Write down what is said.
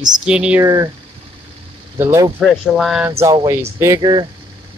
Skinnier. The low pressure line's always bigger.